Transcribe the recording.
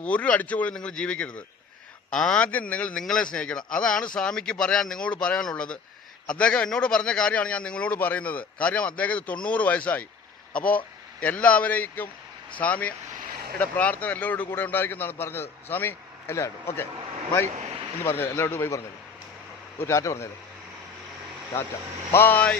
ഒരു അടിച്ചുപൊളി നിങ്ങൾ ജീവിക്കരുത്. ആദ്യം നിങ്ങൾ നിങ്ങളെ സ്നേഹിക്കണം. അതാണ് സ്വാമിക്ക് നിങ്ങളോട് പറയാനുള്ളത്. അദ്ദേഹം എന്നോട് പറഞ്ഞ കാര്യമാണ് ഞാൻ നിങ്ങളോട് പറയുന്നത്. കാര്യം അദ്ദേഹത്തിന് 90 വയസ്സായി. അപ്പോൾ എല്ലാവരേക്കും സ്വാമിയുടെ പ്രാർത്ഥന എല്ലാവരോടും കൂടെ ഉണ്ടായിരിക്കുന്നതാണ് പറഞ്ഞത്. സ്വാമി എല്ലാവരും ഓക്കെ ബൈ എന്ന് പറഞ്ഞത്. എല്ലാവരോടും ബൈ പറഞ്ഞത്. ഒരു ടാറ്റ പറഞ്ഞത്. ടാറ്റ ബൈ.